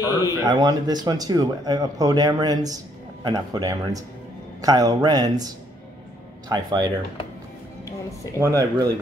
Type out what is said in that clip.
I wanted this one too. A Poe Dameron's, not Poe Dameron's, Kylo Ren's TIE Fighter. I want to see. One I really